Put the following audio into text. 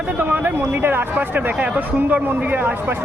তোমাদের মন্দিরের আশপাশটা দেখা, এত সুন্দর মন্দিরের আশপাশ।